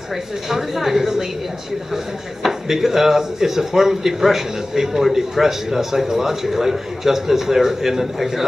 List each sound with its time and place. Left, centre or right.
0.5 s speech: centre
2.4 s speech: centre